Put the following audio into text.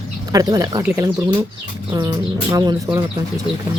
அடுத்த வேலை காட்டில் கிழங்கு பிடுங்கணும். மாமா வந்து சோளம் வைக்கலாம் சொல்லி சொல்லியிருக்காங்க.